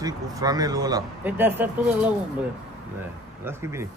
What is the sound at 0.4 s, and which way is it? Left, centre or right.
A man's voice, centre.